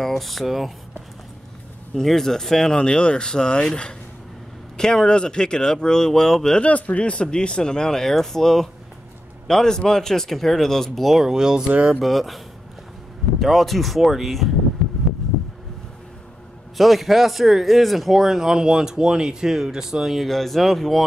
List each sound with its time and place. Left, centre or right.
0.0 s speech: centre
2.0 s speech: centre
6.6 s speech: left; by 11.7 s centre
11.7 s speech: right
12.0 s speech: centre
13.4 s speech: centre
16.7 s speech: centre
20.2 s speech: centre